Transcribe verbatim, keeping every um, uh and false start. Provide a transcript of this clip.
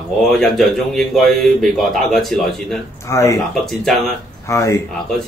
我印象中應該美國打過一次內戰啦，係南北戰爭啦，係啊嗰陣時。